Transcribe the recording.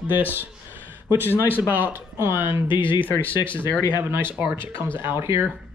This, which is nice about on these E36, is they already have a nice arch that comes out here.